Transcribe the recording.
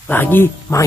Lagi main.